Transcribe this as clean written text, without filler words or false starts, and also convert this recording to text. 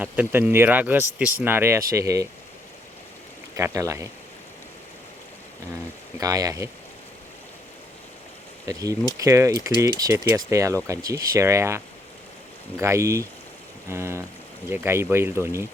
अत्यंत निरागस दिसणारे असे हे कॅटल आहे, गाय आहे. तर ही मुख्य इथली शेती असते या लोकांची, शेळ्या, गाई, म्हणजे गाई बैल दोन्ही.